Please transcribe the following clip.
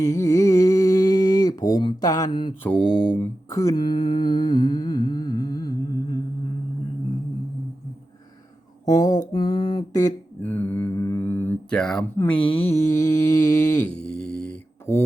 ภูมิต้านสูงขึ้น หกติ๊ดจะมีภ